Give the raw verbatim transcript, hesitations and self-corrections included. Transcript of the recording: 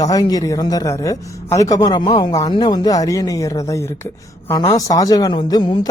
ஜஹாங்கீர் இறந்துடுறாரு. அதுக்கப்புறமா அவங்க அண்ணன் வந்து அரியணை ஏறுறதா இருக்கு. ஆனால் ஷாஜகான் வந்து மும்தாஜ்.